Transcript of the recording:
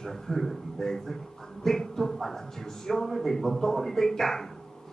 Chauffeur di Bezeq addetto all'accensione dei motori dei camion.